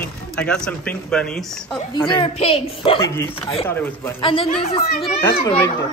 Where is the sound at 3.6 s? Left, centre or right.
Centre.